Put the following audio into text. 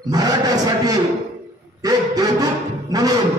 मराठ्यासाठी एक देवदूत म्हणून.